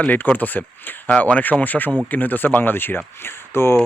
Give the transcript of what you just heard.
Late করতেছে, অনেক সমস্যার সম্মুখীন হইতেছে বাংলাদেশিরা। তো।